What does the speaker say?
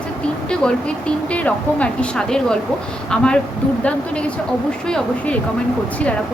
তিনটে গল্পই তিনটে রকম আর কি স্বাদের গল্প, আমার দুর্দান্ত লেগেছে। অবশ্যই অবশ্যই রেকমেন্ড করছি যারা।